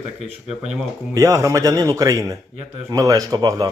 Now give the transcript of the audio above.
Такий, щоб я розумів, кому. Я громадянин України. Я теж. Мелешко Богдан.